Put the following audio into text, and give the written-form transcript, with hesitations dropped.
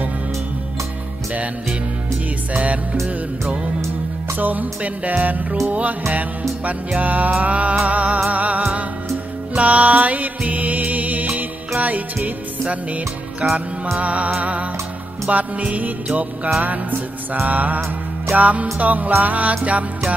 ม แดนดินที่แสนรื่นรมสมเป็นแดนรั้วแห่งปัญญา หลายปีใกล้ชิดสนิทกันมา บัดนี้จบการศึกษา จำต้องลาจำจ